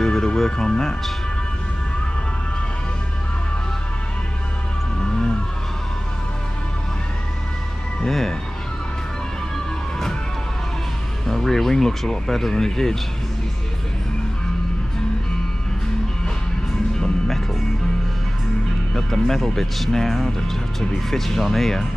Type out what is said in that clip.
Do a bit of work on that. And yeah, the rear wing looks a lot better than it did. The metal. Got the metal bits now that have to be fitted on here.